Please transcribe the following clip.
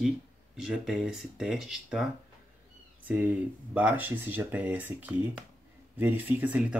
GPS teste, tá? Você baixa esse GPS aqui, verifica se ele está